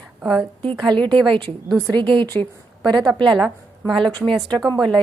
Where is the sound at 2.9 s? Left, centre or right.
Right.